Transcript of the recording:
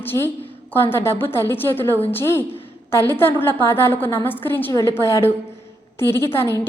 కొంత డబ్బు తల్లి చేతిలో ఉంచి తల్లిదండ్రుల పాదాలకు నమస్కరించి వెళ్ళిపోయాడు. తిరిగి తన ఇంటి.